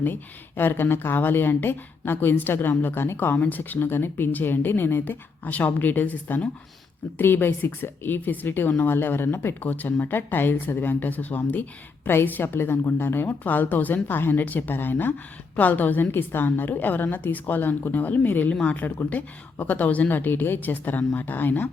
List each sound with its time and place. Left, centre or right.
0.0 s speech: left